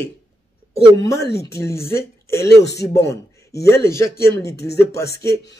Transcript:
Comment l'utiliser, elle est aussi bonne. Il y a les gens qui aiment l'utiliser parce que